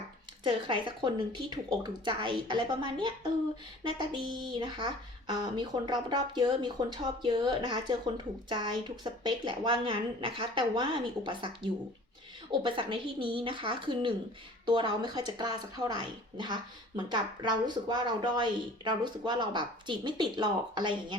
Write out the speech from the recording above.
เจอใครสักคนหนึ่งที่ถูกอกถูกใจอะไรประมาณเนี้ยเออหน้าตาดีนะคะ มีคนรอบๆเยอะ มีคนชอบเยอะนะคะ เจอคนถูกใจถูกสเปคแหละว่างั้นนะคะ แต่ว่ามีอุปสรรคอยู่ อุปสรรคในที่นี้นะคะคือ 1 ตัวเราไม่ค่อยจะกล้าสักเท่าไหร่นะคะ เหมือนกับเรารู้สึกว่าเราด้อย เรารู้สึกว่าเราแบบจีบไม่ติดหรอกอะไรอย่างเงี้ย